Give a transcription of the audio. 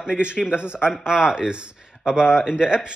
Mir geschrieben, dass es an A ist. Aber in der App